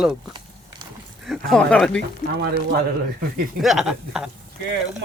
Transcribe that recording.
লোক। আমার ওয়ালে। কে?